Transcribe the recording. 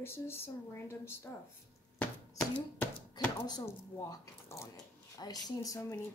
This is some random stuff. So you can also walk on it. I've seen so many.